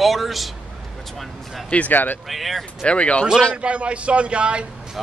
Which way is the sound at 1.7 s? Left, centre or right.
Left.